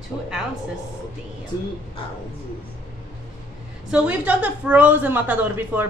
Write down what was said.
2 ounces. Damn. 2 ounces. So we've done the frozen Matador before,